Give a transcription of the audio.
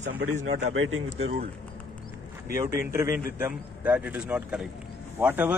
Somebody is not abiding with the rule, we have to intervene with them that it is not correct. Whatever.